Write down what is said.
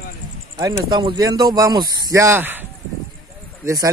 Ahí nos estamos viendo, vamos ya de salir.